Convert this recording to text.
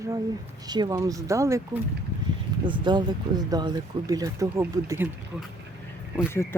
Ще вам здалеку, здалеку, здалеку, біля того будинку. Ось отак.